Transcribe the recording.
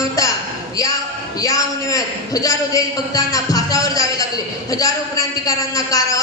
नव्हता. या या उन्हाळ्यात हजारो देशभक्तांना फासावर जावे लागले, हजारो क्रांतिकारांना कारावास.